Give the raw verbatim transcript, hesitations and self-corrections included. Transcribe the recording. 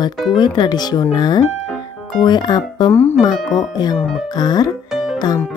Kue tradisional, kue apem mangkok yang mekar, tanpa.